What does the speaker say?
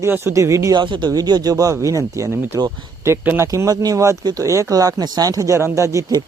દિવસ સુધી વિડીયો આવશે, તો વિડીયો જોવા વિનંતી. અને મિત્રો, ટ્રેક્ટરના કિંમતની વાત કરીએ તો 1,60,000 અંદાજિત.